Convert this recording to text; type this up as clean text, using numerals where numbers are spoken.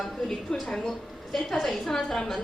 그 리플 잘못 센터장 이상한 사람.